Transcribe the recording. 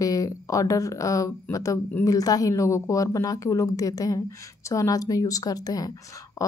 पे ऑर्डर मतलब मिलता है इन लोगों को और बना के वो लोग देते हैं, छौ नाच में यूज़ करते हैं।